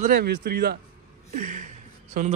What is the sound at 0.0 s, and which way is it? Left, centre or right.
A man's voice, right.